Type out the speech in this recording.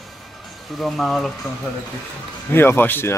Tudom, már hallottam az előbb is. Mi a fasz csinál?